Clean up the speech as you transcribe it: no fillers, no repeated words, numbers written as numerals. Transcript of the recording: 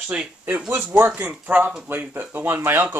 Actually, it was working properly, the one my uncle